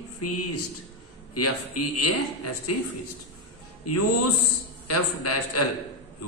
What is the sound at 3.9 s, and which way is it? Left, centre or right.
A man's voice, left.